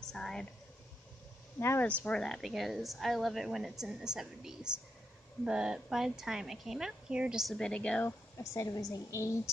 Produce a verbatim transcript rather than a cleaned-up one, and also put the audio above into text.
Outside. That was for that because I love it when it's in the seventies. But by the time I came out here just a bit ago, I said it was like eighty-two.